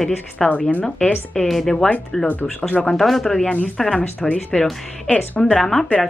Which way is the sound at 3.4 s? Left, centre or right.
Left.